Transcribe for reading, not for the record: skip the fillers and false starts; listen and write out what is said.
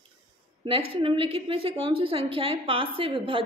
next, निम्नलिखित में से कौन सी संख्याएं 5 से विभाज्य